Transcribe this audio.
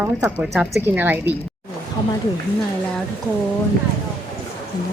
นอกจากก๋วยจั๊บจะกินอะไรดี เข้ามาถึงข้างในแล้วทุกคน